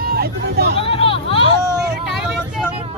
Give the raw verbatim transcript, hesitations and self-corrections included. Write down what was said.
మీరు టైం ఇస్తే నేను.